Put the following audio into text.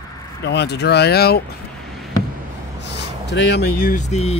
Don't want it to dry out. Today I'm gonna use the